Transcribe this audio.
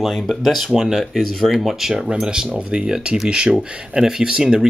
Line, but this one is very much reminiscent of the TV show. And if you've seen the